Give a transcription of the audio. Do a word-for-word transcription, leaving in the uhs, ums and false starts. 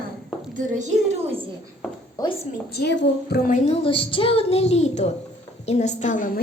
Дорогі друзі, ось миттєво промайнуло ще одне літо, і настала.